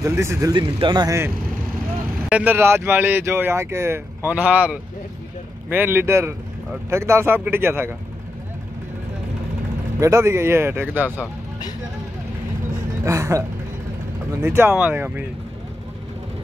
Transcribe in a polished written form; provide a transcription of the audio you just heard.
जल्दी से जल्दी निपटाना है। अंदर राजमाली जो यहाँ के होनहार मेन लीडर और ठेकेदार साहब कट गया था का बेटा दिख ये है ठेकेदार साहब। अब नीचे आवा देगा मैं।